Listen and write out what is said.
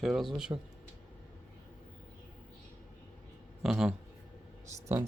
Ще разочок. Ага. Стан.